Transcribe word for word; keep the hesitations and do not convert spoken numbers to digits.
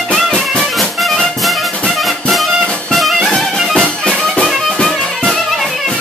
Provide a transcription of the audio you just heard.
(no speech)